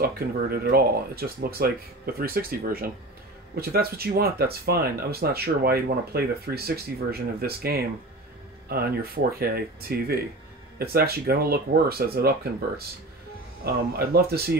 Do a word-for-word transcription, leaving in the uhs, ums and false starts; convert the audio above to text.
Upconverted at all. It just looks like the three sixty version. Which, if that's what you want, that's fine. I'm just not sure why you'd want to play the three sixty version of this game on your four K T V. It's actually gonna look worse as it upconverts. Um, I'd love to see